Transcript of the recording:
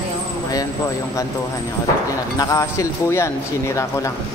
Ayan po yung kantuhan niya, original. Nakasil po yan, sinira ko lang.